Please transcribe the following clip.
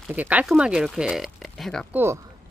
이렇게 깔끔하게 이렇게 해갖고.